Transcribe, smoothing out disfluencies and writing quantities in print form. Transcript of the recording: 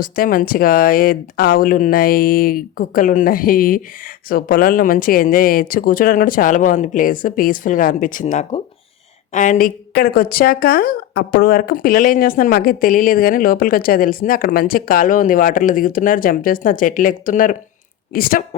చూస్తే మంచిగా ఆవులు ఉన్నాయి, కుక్కలు ఉన్నాయి. సో పొలంలో మంచిగా ఎంజాయ్ చేయొచ్చు. కూర్చోడానికి కూడా చాలా బాగుంది ప్లేస్, పీస్ఫుల్గా అనిపించింది నాకు. అండ్ ఇక్కడికి వచ్చాక అప్పుడు వరకు పిల్లలు ఏం చేస్తున్నారు మాకైతే తెలియలేదు, కానీ లోపలికి వచ్చాక తెలిసింది. అక్కడ మంచి కాలువ ఉంది, వాటర్లో దిగుతున్నారు, జంప్ చేస్తున్నారు, చెట్లు ఎక్కుతున్నారు. ఇష్టం.